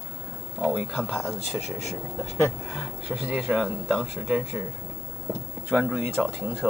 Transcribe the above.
哦，我一看牌子，确实是，但是实际上当时真是专注于找停车。